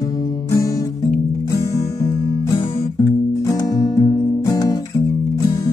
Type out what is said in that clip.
(no speech)